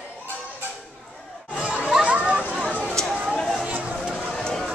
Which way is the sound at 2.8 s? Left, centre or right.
Centre.